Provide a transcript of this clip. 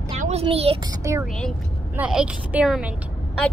That was me experiment. My experiment.